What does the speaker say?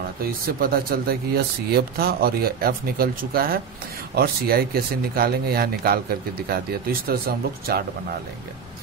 तो इससे पता चलता है कि यह CF था और यह F निकल चुका है, और CI कैसे निकालेंगे यहाँ निकाल करके दिखा दिया। तो इस तरह से हम लोग चार्ट बना लेंगे।